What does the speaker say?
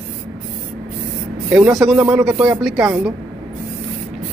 Es una segunda mano que estoy aplicando.